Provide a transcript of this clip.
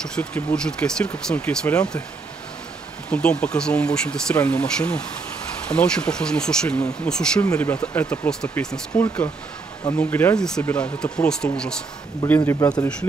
Что все-таки будет жидкая стирка, посмотрим, какие есть варианты. Потом дома покажу вам, в общем-то, стиральную машину. Она очень похожа на сушильную. Но сушильная, ребята, это просто песня. Сколько оно грязи собирает, это просто ужас. Блин, ребята, решили.